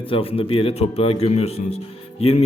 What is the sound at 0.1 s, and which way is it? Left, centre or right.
A man's voice, left.